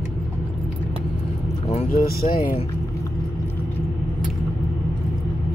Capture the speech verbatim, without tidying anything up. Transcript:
I'm just saying.